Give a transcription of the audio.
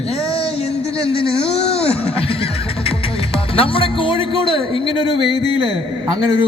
എന്തിനെന്തിന്? നമ്മുടെ കോഴിക്കോട് ഇങ്ങനൊരു വേദിയില് അങ്ങനെ ഒരു